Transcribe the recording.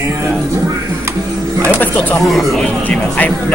I hope I still top Gmail.